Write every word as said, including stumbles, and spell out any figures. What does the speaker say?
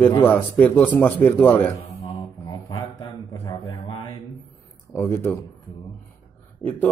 Spiritual, spiritual semua spiritual ya. Oh, pengobatan atau sesuatu yang lain. Oh gitu. Gitu. Itu.